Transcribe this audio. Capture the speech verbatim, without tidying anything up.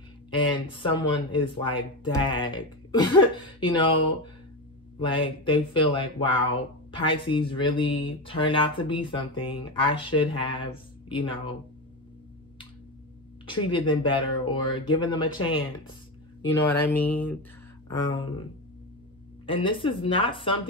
And someone is like, dag, you know, like they feel like, wow, Pisces really turned out to be something. I should have, you know, treated them better or given them a chance. You know what I mean? Um, and this is not something